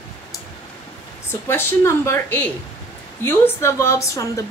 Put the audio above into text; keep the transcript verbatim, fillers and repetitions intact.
So question number A. Use the verbs from the